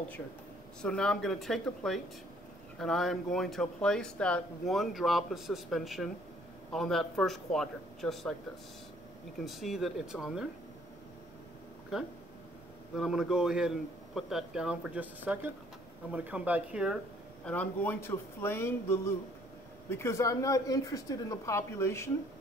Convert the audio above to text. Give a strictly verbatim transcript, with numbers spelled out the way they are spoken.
Culture. So now I'm gonna take the plate and I am going to place that one drop of suspension on that first quadrant, just like this. You can see that it's on there. Okay. Then I'm gonna go ahead and put that down for just a second. I'm gonna come back here and I'm going to flame the loop because I'm not interested in the population.